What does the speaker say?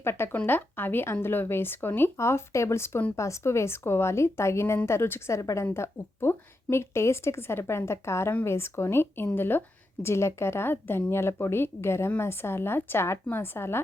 పట్టకుండా అవి అందులో వేసుకొని half table spoon పసుపు వేసుకోవాలి. తగినంత రుచికి సరిపడంత ఉప్పు, మీకు టేస్ట్కి సరిపడంత కారం వేసుకొని ఇందులో జీలకర్ర, ధనియాల పొడి, గరం మసాలా, చాట్ మసాలా.